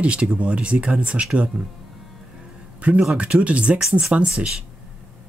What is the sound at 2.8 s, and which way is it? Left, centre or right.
Speech, right.